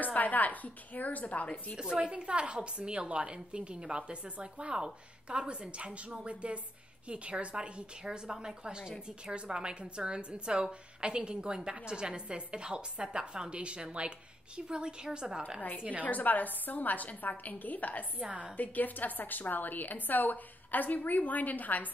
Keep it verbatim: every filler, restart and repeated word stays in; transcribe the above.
By that, he cares about it deeply. So I think that helps me a lot in thinking about this is like, wow, God was intentional with this. He cares about it. He cares about my questions. Right. He cares about my concerns. And so I think in going back to Yeah. Genesis, it helps set that foundation. Like, he really cares about us. Right. He You know? cares about us so much, in fact, and gave us Yeah. the gift of sexuality. And so as we rewind in time,